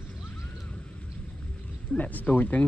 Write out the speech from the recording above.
អ្នកស្ទូចហ្នឹង។